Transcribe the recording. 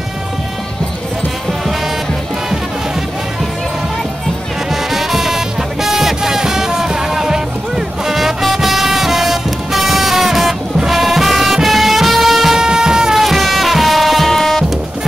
Aber hier sind ja keine großen Berge, aber im Früh.